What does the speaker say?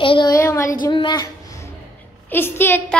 ये तो ये हमारी जिम है। इसकी।